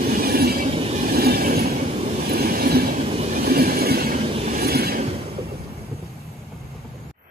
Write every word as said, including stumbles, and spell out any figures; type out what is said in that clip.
(no speech)